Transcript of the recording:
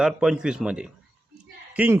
2025मध्ये. King.